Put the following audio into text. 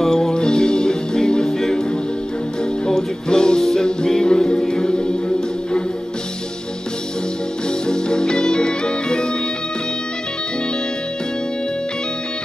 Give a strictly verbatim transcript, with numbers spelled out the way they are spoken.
I wanna do is be with you, hold you close and be with you.